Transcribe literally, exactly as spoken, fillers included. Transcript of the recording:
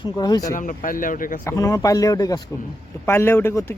করা হয়েছে। তাহলে আমরা পাইল লেআউটের কাজ। এখন আমরা পাইল লেআউটে কাজ করবো। তো পাইল লেআউটে করতে।